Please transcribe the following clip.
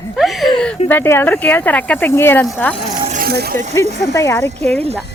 But ಎಲ್ಲರೂ ಕೇಳ್ತಾರೆ ಅಕ್ಕ ತಂಗಿ ಏನಂತ, ಬಟ್ ಟ್ವಿನ್ಸ್ ಅಂತ ಯಾರು ಕೇಳಿಲ್ಲ.